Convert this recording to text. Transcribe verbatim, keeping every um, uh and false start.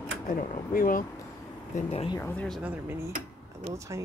I don't know. We will. Then down here, oh, there's another mini, a little tiny.